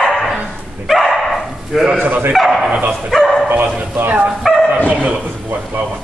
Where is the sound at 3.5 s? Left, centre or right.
Right.